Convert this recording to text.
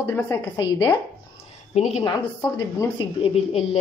مثلا كسيدات بنيجي من عند الصدر بنمسك.